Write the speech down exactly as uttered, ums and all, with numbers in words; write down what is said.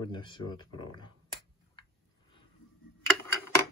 Сегодня все отправлю.